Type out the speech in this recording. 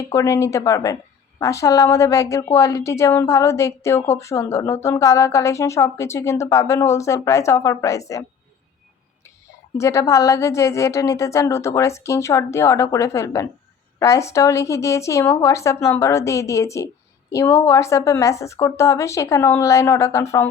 করে নিতে পারবেন। মাশাআল্লাহ, আমাদের ব্যাগের কোয়ালিটি যেমন ভালো, দেখতেও খুব সুন্দর। নতুন কালার কালেকশন সব কিছু কিন্তু পাবেন wholesale price, offer প্রাইসে। যেটা ভালো লাগে, যে যেটা নিতে চান, দ্রুত করে স্ক্রিনশট দিয়ে অর্ডার করে ফেলবেন। প্রাইসটাও লিখে দিয়েছি, ইমো হোয়াটসঅ্যাপ নাম্বারও দিয়ে দিয়েছি। ইমো হোয়াটসঅ্যাপে মেসেজ করতে হবে, সেখানে online order confirm.